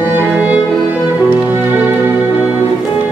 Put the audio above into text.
(no speech)